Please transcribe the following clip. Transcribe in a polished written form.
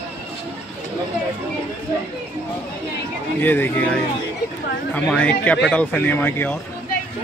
ये देखिए गाइस, हम आए कैपिटल सिनेमा की ओर।